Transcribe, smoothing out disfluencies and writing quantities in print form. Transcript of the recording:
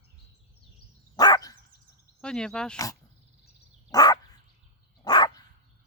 Ponieważ.